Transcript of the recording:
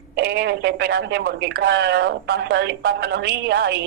Es desesperante porque pasan los días y